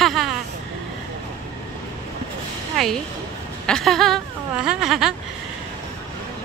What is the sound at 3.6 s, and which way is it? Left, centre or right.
Speech, centre.